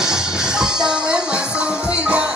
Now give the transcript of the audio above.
တောင်ဝဲမှာဆုံးတွေ့ကြ။